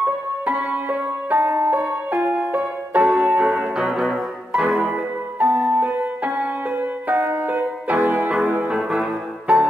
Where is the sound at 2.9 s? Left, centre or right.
Centre.